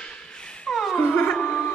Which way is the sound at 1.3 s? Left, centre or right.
Left.